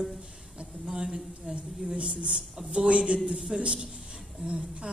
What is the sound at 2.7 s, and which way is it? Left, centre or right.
A man's voice, right.